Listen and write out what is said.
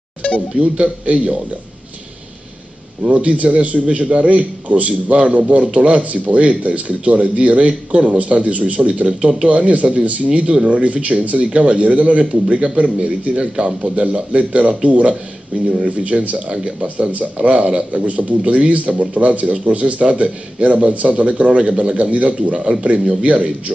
Computer e yoga. Una notizia adesso invece da Recco. Silvano Bortolazzi, poeta e scrittore di Recco, nonostante i suoi soli 38 anni, è stato insignito dell'onorificenza di Cavaliere della Repubblica per meriti nel campo della letteratura, quindi un'onorificenza anche abbastanza rara da questo punto di vista. Bortolazzi la scorsa estate era balzato alle cronache per la candidatura al premio Viareggio.